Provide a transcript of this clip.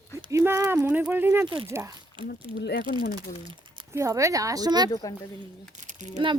ইমা মনে করলি না তো, যা। আমার তো এখন মনে পড়লো। কি হবে যাওয়ার সময়? দোকানটা দিয়ে নিয়ে। না।